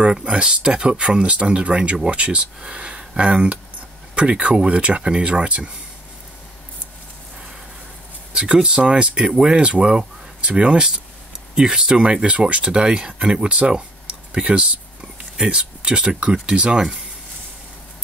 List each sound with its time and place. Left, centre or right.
0.0 s speech: right
8.3 s speech: right